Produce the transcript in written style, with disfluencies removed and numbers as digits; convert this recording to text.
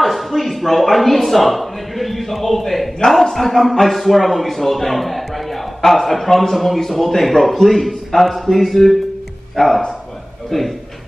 Alex, please, bro. I need some. And then you're going to use the whole thing. No. Alex, I swear I won't use the whole thing. That right now. Alex, I promise I won't use the whole thing, bro. Please. Alex, please, dude. Alex. What? Okay. Please.